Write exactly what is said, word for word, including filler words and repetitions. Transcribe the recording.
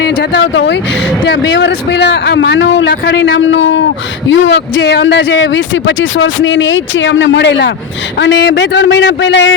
જતા આવતા હોય ત્યાં બે વર્ષ પહેલાં આ માનવ લાખાણી નામનો યુવક, જે અંદાજે વીસથી પચીસ વર્ષની એની એજ છે, અમને મળેલા અને બે ત્રણ મહિના પહેલાં.